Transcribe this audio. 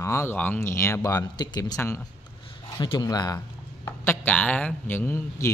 Gọn nhẹ, bền, tiết kiệm xăng. Nói chung là tất cả những gì.